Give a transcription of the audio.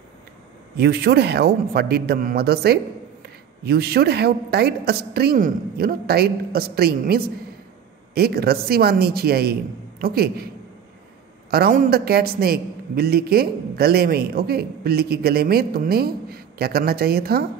You should have, what did the mother said? You should have tied a string. You know, tied a string means एक रस्सी बांधनी चाहिए. Okay, around the cat's neck, बिल्ली के गले में. Okay, बिल्ली के गले में तुमने क्या करना चाहिए था?